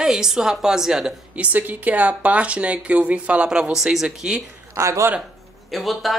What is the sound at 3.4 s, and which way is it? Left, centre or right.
Speech, centre.